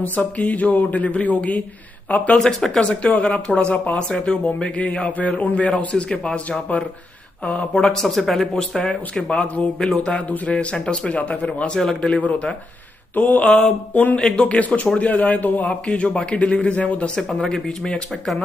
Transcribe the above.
उन सब की जो डिलीवरी होगी आप कल से एक्सपेक्ट कर सकते हो, अगर आप थोड़ा सा पास रहते हो बॉम्बे के या फिर उन वेयर हाउसेज के पास जहां पर प्रोडक्ट सबसे पहले पहुंचता है, उसके बाद वो बिल होता है, दूसरे सेंटर्स पे जाता है, फिर वहां से अलग डिलीवर होता है। तो उन एक दो केस को छोड़ दिया जाए तो आपकी जो बाकी डिलीवरीज हैं वो 10 से 15 के बीच में ही एक्सपेक्ट करना।